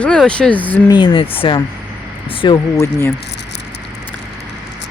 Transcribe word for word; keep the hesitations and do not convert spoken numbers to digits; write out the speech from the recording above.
Можливо, щось зміниться сьогодні.